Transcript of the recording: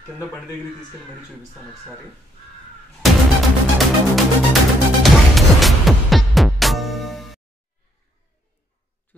కింద బండి దగ్గరికి తీసుకెళ్ళి మరీ చూపిస్తాను ఒకసారి.